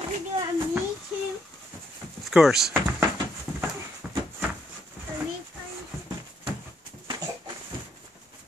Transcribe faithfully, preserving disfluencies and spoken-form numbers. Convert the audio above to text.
Video of me too. Of course. For me.